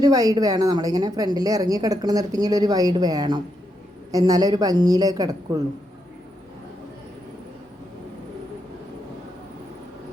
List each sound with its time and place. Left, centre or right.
0.0 s speech: centre